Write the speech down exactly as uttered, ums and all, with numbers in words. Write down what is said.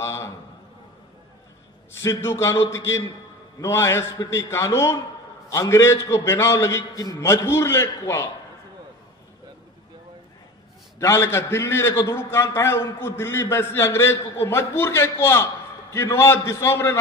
ᱵᱟᱝ᱾ ᱥᱤᱫᱩ ᱠᱟᱹᱱᱦᱩ ᱛᱤᱠᱤᱱ ᱱᱚᱣᱟ एसपीटी कानून अंग्रेज को बनाव लगी किन मजबूर ले कुआ। जहाँ लेका दिल्ली रे को दुड़ुब कान था उनको दिल्ली बैसी अंग्रेज को, को मजबूर के कुआ कि नोआ दिसोम रे।